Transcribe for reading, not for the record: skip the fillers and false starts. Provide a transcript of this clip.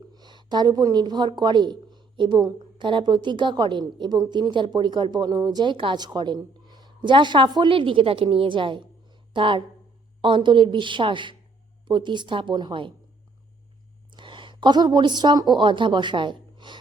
তার উপর নির্ভর করে এবং তারা প্রতিজ্ঞা করেন এবং তিনি তার পরিকল্পনা অনুযায়ী কাজ করেন, যা সাফল্যের দিকে তাকে নিয়ে যায়। তার অন্তরের বিশ্বাস প্রতিস্থাপন হয়। কঠোর পরিশ্রম ও অধ্যবসায়।